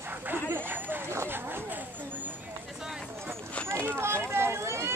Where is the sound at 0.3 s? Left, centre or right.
Right.